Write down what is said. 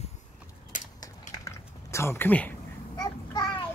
Tom, come here.